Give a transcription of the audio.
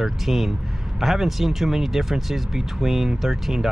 13. I haven't seen too many differences between 13.